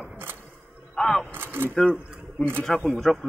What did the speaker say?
Meter 20, 30, 30 ꯐꯨꯜ꯫